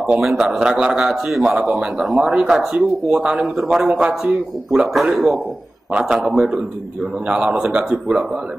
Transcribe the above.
Komentar, ora kelar kaji malah komentar. Mari kaji kuotane muter, mari wong kaji bolak-balik apa? Malah cangkeme tok ndi-ndi ono nyalano sing kaji bolak-balik.